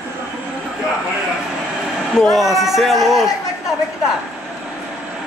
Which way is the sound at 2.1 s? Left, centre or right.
Centre.